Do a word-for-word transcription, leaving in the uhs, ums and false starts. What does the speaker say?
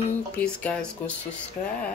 Please guys, go subscribe.